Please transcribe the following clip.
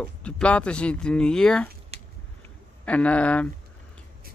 Die platen zitten nu hier. En